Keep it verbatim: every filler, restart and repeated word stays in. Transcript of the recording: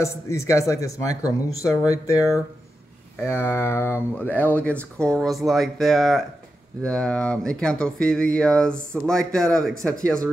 These guys like this Micromussa right there. Um, the Elegance Corals like that. The um, Acanthophyllias like that, except he has a